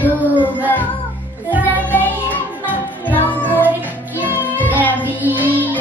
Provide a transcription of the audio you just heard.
Zdrowe. Zdravé.